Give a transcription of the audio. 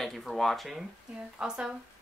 Thank you for watching. Yeah. Also,